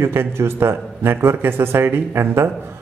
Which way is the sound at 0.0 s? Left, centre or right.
Right.